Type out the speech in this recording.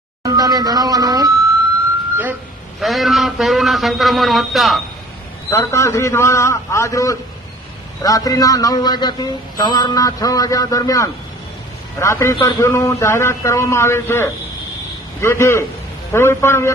જનતાને જણાવવાનું કે શહેરમાં કોરોના સંક્રમણ વધતા સરકારશ્રી દ્વારા આજરોજ રાત્રિના 9 વાગ્યાથી સવારના 6 વાગ્યા દરમિયાન રાત્રિ કર્ફ્યુનું જાહેરાત કરવામાં આવેલ છે, જેથી કોઈ પણ.